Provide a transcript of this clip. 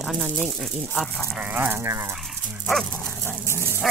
Anderen lenken ihn ab.